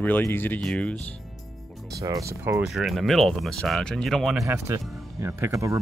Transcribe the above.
Really easy to use. So suppose you're in the middle of a massage and you don't want to have to, pick up a